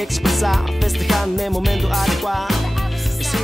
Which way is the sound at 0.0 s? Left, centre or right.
Centre.